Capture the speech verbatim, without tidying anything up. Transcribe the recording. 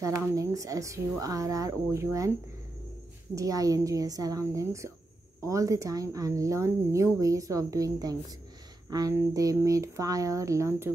Surroundings, S U R R O U N D I N G S, surroundings all the time and learn new ways of doing things. And they made fire, learned to.